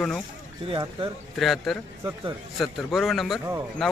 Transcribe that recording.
9 73 73 70. 70. बरोबर नंबर? हो. नाव?